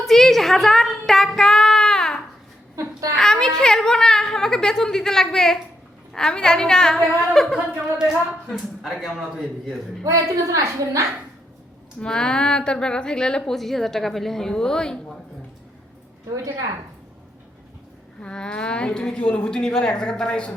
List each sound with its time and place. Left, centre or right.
0.0 s child singing: centre
3.2 s a woman's voice: centre
10.0 s a woman's voice: right
11.9 s a woman's voice: centre
18.2 s a woman's voice: centre